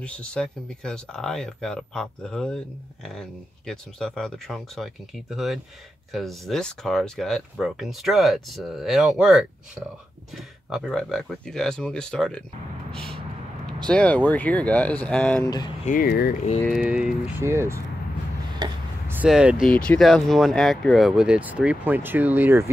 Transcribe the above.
Just a second, because I have got to pop the hood and get some stuff out of the trunk so I can keep the hood, because this car's got broken struts, so they don't work. So I'll be right back with you guys and we'll get started. So yeah, we're here, guys, and here she is. Said the 2001 Acura with its 3.2 liter